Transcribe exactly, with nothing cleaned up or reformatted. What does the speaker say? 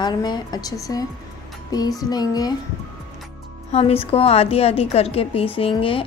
में अच्छे से पीस लेंगे। हम इसको आधी आधी करके पीसेंगे।